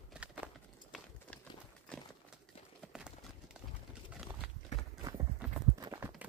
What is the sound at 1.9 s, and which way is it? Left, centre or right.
Clip-clop, centre.